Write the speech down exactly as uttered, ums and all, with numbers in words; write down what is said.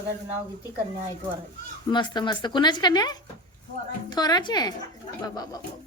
नाव घेते, कन्या आहे थोराची. मस्त मस्त. कुणाची कन्या आहे? थोराची आहे. बाबा बाबा.